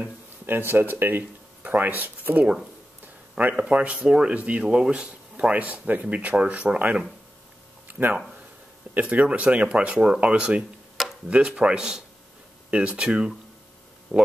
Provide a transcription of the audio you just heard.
And sets a price floor. All right, a price floor is the lowest price that can be charged for an item. Now, if the government's setting a price floor, obviously this price is too low.